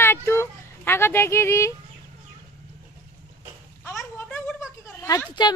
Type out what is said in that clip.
একটু আগে দেখিয়ে দিই। আচ্ছা।